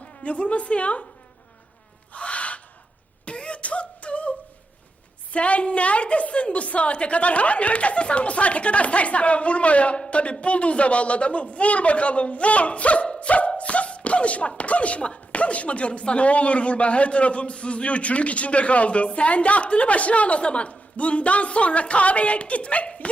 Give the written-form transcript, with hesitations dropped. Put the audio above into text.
Ne vurması ya? Ah, büyü tuttu. Sen neredesin bu saate kadar? Ha? Neredesin sen bu saate kadar sersem? Ben vurma ya. Tabii buldun zavallı adamı. Vur bakalım vur. Sus, sus, sus! Konuşma, konuşma, konuşma diyorum sana. Ne olur vurma, her tarafım sızlıyor, çürük içinde kaldım. Sen de aklını başına al o zaman. Bundan sonra kahveye gitmek.